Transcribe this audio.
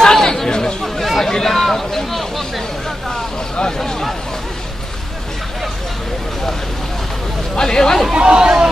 Vale, vale.